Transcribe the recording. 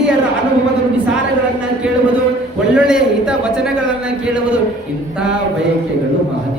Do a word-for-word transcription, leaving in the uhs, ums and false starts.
ಹಿರಿಯರ ಅನುಭವದ ನುಡಿಸಾರಗಳನ್ನ ಕೇಳುವುದು, ಒಳ್ಳೊಳ್ಳೆಯ ಹಿತ ವಚನಗಳನ್ನ ಕೇಳುವುದು, ಇಂಥ ಬಯಕೆಗಳು ಮಹದಿ.